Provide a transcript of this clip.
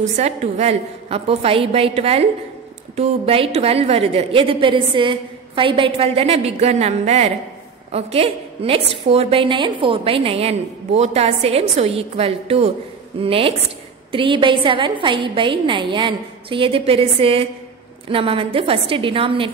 Are 12. அப்போ 5 by 12, 2 by 12 வருது. எது பெருசு? 5 by 12 தானே bigger number. Okay, next 4 by 9, 4 by 9, both are same, so equal to. Next 3 by 7, 5 by 9. So எது பெருசு? நம்ம வந்து ஃபர்ஸ்ட் டினாமினேட்டர்.